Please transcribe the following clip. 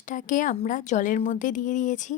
টাকে আমরা জলের মধ্যে দিয়ে দিয়েছি।